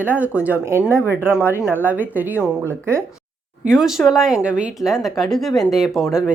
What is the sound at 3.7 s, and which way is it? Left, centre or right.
Speech, centre.